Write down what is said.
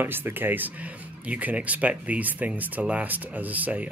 Much the case. You can expect these things to last, as I say,